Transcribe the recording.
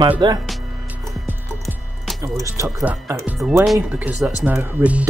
Out there. And we'll just tuck that out of the way because that's now redundant.